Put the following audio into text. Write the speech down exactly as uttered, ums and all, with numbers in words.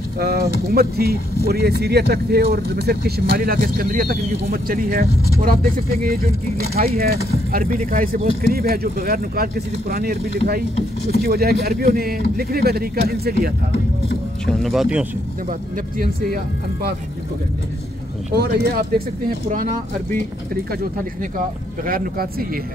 हुकूमत थी और ये सीरिया तक थे और मिस्र के शुमाली इलाके सिकंदरिया तक इनकी हुकूमत चली है। और आप देख सकते हैं कि ये जो उनकी लिखाई है अरबी लिखाई से बहुत करीब है, जो बगैर नुकात के सीधी पुरानी अरबी लिखाई, उसकी वजह है कि अरबियों ने लिखने का तरीका इनसे लिया था। अच्छा, नबातियों से, नबतियन से या अनबात जिनको कहते हैं। और ये आप देख सकते हैं पुराना अरबी तरीका जो था लिखने का बगैर नुकात से ये है।